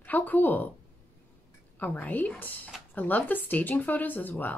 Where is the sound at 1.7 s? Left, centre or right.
Left.